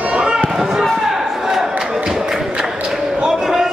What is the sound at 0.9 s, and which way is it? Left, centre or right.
Chop, centre.